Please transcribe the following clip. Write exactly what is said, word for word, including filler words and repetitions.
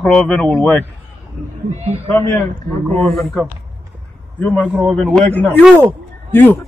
Micro oven will work. Come here, micro oven, come. You micro oven work now. You, you.